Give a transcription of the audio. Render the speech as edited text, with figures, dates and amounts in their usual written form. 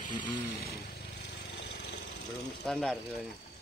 Belum standar istilahnya.